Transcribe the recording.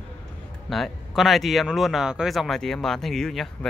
Đấy, con này thì em nói luôn là các cái dòng này thì em bán thanh lý rồi nhá. Về.